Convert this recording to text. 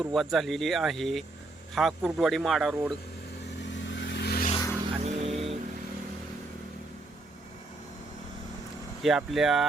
सुरुवात झालेली आहे. हा कुर्डवाडी माढा रोड आणि हे आपल्या.